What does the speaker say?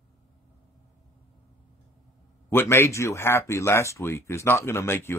What made you happy last week is not going to make you